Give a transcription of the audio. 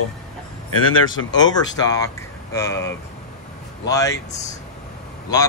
And then there's some overstock of lights, a lot